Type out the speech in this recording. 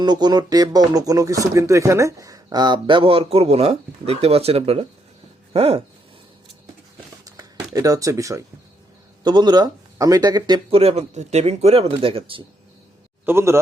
অন্য কোনো টেপ বা অন্য কোনো কিছু কিন্তু এখানে ব্যবহার করব না, দেখতে পাচ্ছেন আপনারা। হ্যাঁ, এটা হচ্ছে বিষয়। তো বন্ধুরা, আমি এটাকে টেপিং করে আপনাদের দেখাচ্ছি। তো বন্ধুরা।